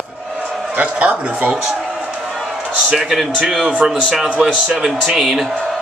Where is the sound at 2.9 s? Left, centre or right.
Centre.